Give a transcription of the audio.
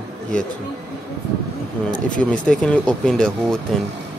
Here too. If you mistakenly open the whole thing,